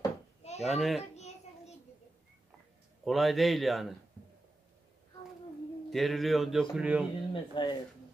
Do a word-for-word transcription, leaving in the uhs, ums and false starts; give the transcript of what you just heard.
Yani kolay değil yani. Deriliyorsun, dökülüyorsun. Bilinmez hayır.